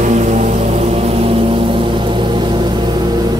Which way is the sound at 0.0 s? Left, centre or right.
Right.